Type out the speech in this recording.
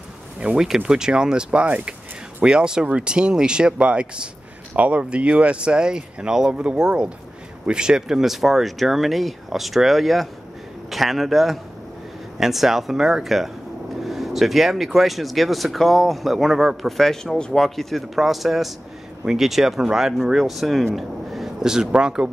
and we can put you on this bike. We also routinely ship bikes all over the USA and all over the world. We've shipped them as far as Germany, Australia, Canada, and South America. So if you have any questions, give us a call. Let one of our professionals walk you through the process. We can get you up and riding real soon. This is Bronco.